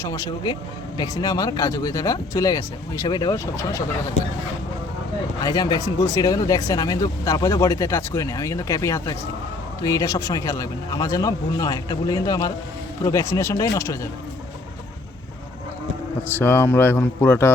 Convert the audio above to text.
সমস্যা হবে কি, ভ্যাকসিনে আমার কার্যকারিতাটা চলে গেছে। ওই হিসাবে এটা সবসময় সতর্ক থাকবেন। আর এই যে আমি ভ্যাকসিন গুলছি, এটা কিন্তু দেখছেন, আমি কিন্তু তারপরে বডিতে টাচ করিনি, আমি কিন্তু ক্যাপেই হাত রাখছি। তো এইটা সবসময় খেয়াল রাখবেন, আমার যেন ভুল না হয়। একটা ভুলে কিন্তু আমার পুরো ভ্যাকসিনেশনটাই নষ্ট হয়ে যাবে। আচ্ছা, আমরা এখন পুরাটা।